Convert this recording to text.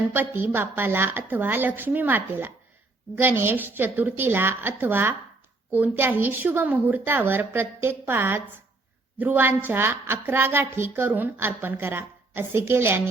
गणपती बाप्पाला अथवा लक्ष्मी मातेला गणेश चतुर्थीला अथवा कोणत्याही शुभ मुहूर्तावर प्रत्येक 5 ध्रुवांच्या 11 गाठी करून अर्पण करा. असे केल्याने.